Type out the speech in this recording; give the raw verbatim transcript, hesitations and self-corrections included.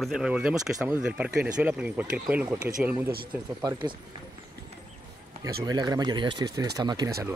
Recordemos que estamos desde el Parque Venezuela, porque en cualquier pueblo, en cualquier ciudad del mundo existen estos parques. Y a su vez la gran mayoría existen esta máquina saludable.